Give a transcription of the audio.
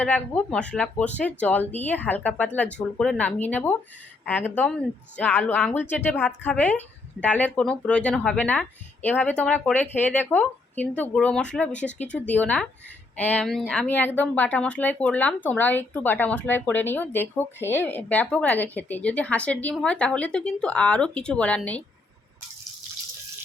রাখবো। মশলা কষে জল দিয়ে হালকা পাতলা ঝোল করে নামিয়ে নেব। একদম আলু আঙুল চেটে ভাত খাবে, ডালের কোনো প্রয়োজন হবে না। এভাবে তোমরা করে খেয়ে দেখো, কিন্তু গুঁড়ো মশলা বিশেষ কিছু দিও না। আমি একদম বাটা মশলাই করলাম, তোমরাও একটু বাটা মশলাই করে নিও, দেখো খেয়ে ব্যাপক লাগে খেতে। যদি হাঁসের ডিম হয় তাহলে তো কিন্তু আরও কিছু বলার নেই।